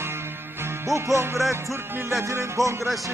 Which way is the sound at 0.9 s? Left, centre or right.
Right.